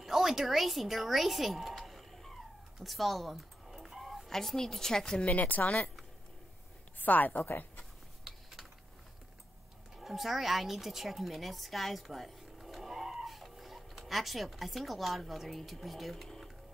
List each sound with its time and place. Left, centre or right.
0.0 s speech: centre
5.2 s a woman's voice: left
7.0 s a woman's voice: left
8.2 s mechanisms: centre
9.9 s speech: centre